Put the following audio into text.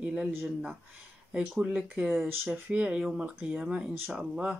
إلى الجنة، هيكون لك شفيع يوم القيامة إن شاء الله.